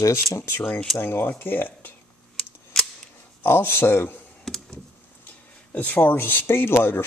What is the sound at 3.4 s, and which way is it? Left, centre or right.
Speech, left.